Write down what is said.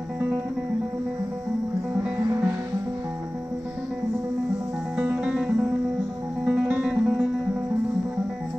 (no speech)